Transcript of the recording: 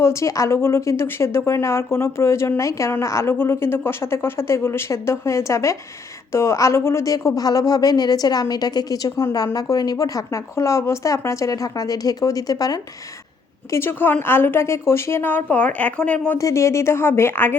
বলছি, আলুগুলো কিন্তু সেদ্ধ করে নেওয়ার কোনো প্রয়োজন নাই, কেননা আলুগুলো কিন্তু কষাতে কষাতে এগুলো সেদ্ধ হয়ে যাবে। তো আলুগুলো দিয়ে খুব ভালোভাবে নেড়েচেড়ে আমি এটাকে কিছুক্ষণ রান্না করে নিব ঢাকনা খোলা অবস্থায়। আপনারা চাইলে ঢাকনা দিয়ে ঢেকেও দিতে পারেন। কিছুক্ষণ আলুটাকে কষিয়ে নেওয়ার পর এখন এর মধ্যে দিয়ে দিতে হবে আগে